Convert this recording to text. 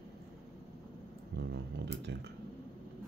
I don't know, what do you think?